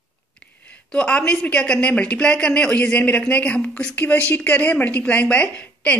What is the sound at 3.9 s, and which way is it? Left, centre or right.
A woman's voice, left.